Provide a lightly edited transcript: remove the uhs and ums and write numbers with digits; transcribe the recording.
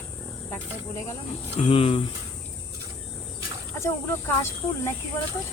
Doctor বলে গেল না। হুম। আচ্ছা, ওগুলো কাশফুল না কি বলতো?